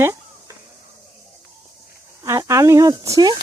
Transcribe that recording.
আর আমি হচ্ছি।